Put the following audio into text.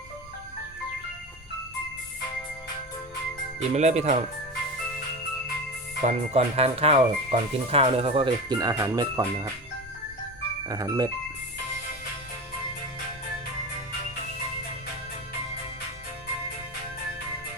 อิ่มไปเลยพี่ทอง ก่อนทานข้าวก่อนกินข้าวเนี่ยเขาก็จะกินอาหารเม็ดก่อนนะครับ อาหารเม็ด